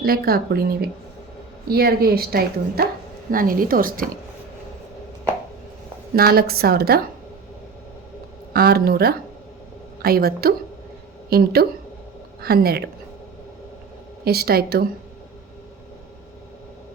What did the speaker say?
ಲೆಕ್ಕ ಹಾಕೊಳ್ಳಿ ನೀವೇ. ಇಯರ್ಗೆ ಎಷ್ಟಾಯಿತು ಅಂತ ನಾನಿಲ್ಲಿ ತೋರಿಸ್ತೀನಿ. 4650 ಇಂಟು 12 ಎಷ್ಟಾಯಿತು?